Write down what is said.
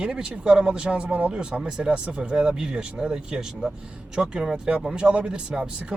Yeni bir çift karamalı şanzıman alıyorsan mesela 0 veya da 1 yaşında ya da 2 yaşında çok kilometre yapmamış alabilirsin abi. Sıkıntı.